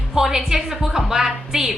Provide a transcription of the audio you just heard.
Potential ที่จะพูดคำว่าจีบ